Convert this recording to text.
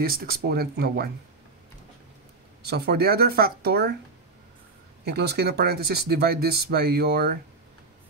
Exponent na 1. So for the other factor, enclose kayo ng parenthesis, divide this by your